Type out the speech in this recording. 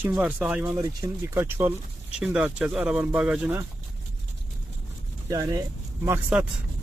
Çim varsa hayvanlar için birkaç çuval çim dağıtacağız arabanın bagajına. Yani maksat.